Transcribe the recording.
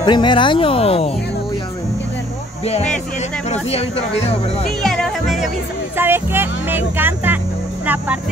Primer año. Bien. Me siento Pero sí, ya viste los videos, ¿verdad? Sí, ya los he medio visto. ¿Sabes qué? Me encanta la parte